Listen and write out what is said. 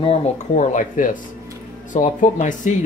Normal core like this. So I'll put my seed